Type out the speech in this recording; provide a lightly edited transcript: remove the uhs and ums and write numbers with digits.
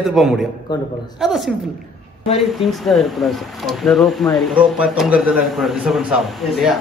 எடுத்துட்டு போக முடியும். கொண்டு போகலாம் சார். அதான் சிம்பிள். இந்த மாதிரி திங்ஸ் தான் இருக்கக்கூடாது சார். இந்த ரோப் மாதிரி. ரோப் மாதிரி தொங்குறதுல இருக்கக்கூடாது, டிஸ்டர்பன்ஸ் ஆகும் இல்லையா?